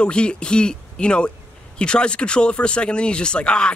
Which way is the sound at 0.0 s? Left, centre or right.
Centre.